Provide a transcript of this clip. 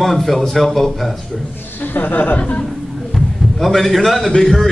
On, fellas, help out Pastor. How many? You're not in a big hurry.